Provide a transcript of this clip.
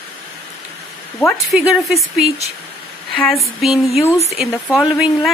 What figure of speech has been used in the following